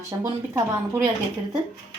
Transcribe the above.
Şimdi bunun bir tabağını buraya getirdim.